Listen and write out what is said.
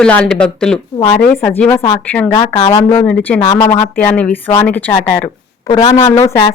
లాంటి భక్తులు. వారే సజీవ సాక్ష్యంగా కాలంలో నిలిచి నామ మహత్యాన్ని విశ్వానికి చాటారు. పురాణాల్లో.